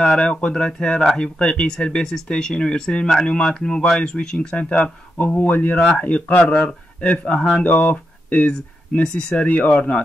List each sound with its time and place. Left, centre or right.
0.0 s speech: centre; by 5.8 s left
5.8 s speech: left
9.0 s speech: centre